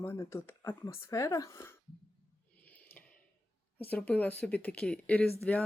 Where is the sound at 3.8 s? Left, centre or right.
Centre.